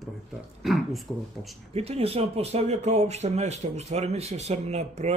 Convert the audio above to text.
Projekta uskoro počne. Pitanje sam vam postavio kao opšte mesto, u stvari mislio sam na projekat.